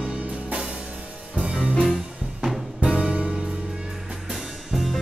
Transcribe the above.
(no speech)